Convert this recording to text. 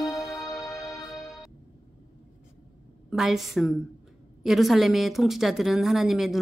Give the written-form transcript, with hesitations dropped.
말씀. 예루살렘의 통치자들은 하나님의 눈.